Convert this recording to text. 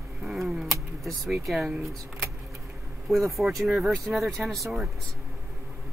This weekend. Wheel of Fortune reversed, another Ten of Swords.